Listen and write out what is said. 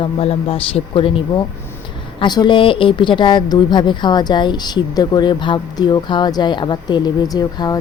লম্বা লম্বা শেপ করে নিব। আসলে এই পিঠাটা দুইভাবে খাওয়া যায়, সিদ্ধ করে ভাপ দিয়েও খাওয়া যায়, আবার তেলে ভেজেও খাওয়া।